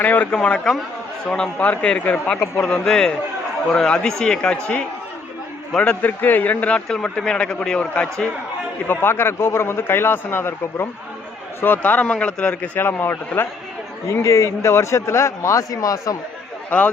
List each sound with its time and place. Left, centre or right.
0.0 s speech: left
0.4 s speech: centre
1.7 s speech: centre
2.6 s speech: centre
5.7 s speech: centre
6.0 s speech: left
6.8 s speech: centre
8.9 s a man's voice: left
11.8 s speech: left
12.8 s a man's voice: left
14.1 s speech: left
16.6 s a man's voice: left